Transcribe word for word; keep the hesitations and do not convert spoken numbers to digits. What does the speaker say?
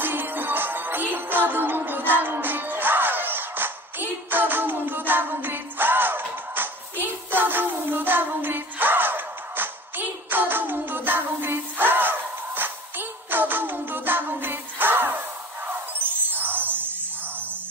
E todo mundo dava um grito. E todo mundo dava um grito. E todo mundo dava um grito. E todo mundo dava um grito. E todo mundo dava um grito.